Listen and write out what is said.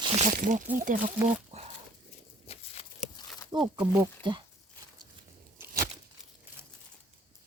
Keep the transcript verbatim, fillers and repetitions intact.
บักบกมีแต่บักบก ลูกกระบกจ้ะ